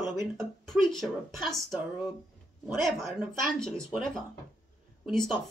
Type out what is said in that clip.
Following a preacher, a pastor, or whatever, an evangelist, whatever. When you start